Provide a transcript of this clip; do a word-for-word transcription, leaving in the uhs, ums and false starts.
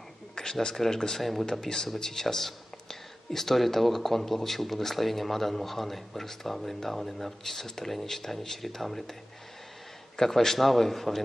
Кришнадас Кавирадж Госвами будет описывать сейчас историю того, как он получил благословение Мадан Моханы, божества Вриндаваны, на составление Чайтанья Чаритамриты. Как вайшнавы во времена